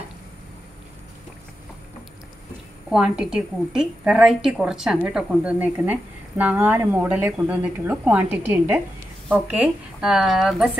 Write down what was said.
Quantity കൂട്ടി variety കുറച്ചാണ് കേട്ടോ കൊണ്ടുവന്നേക്കുന്നത്. 4 മോഡലേ കൊണ്ടുവന്നിട്ടുള്ളൂ, ക്വാണ്ടിറ്റി ഉണ്ട്. Okay, bus.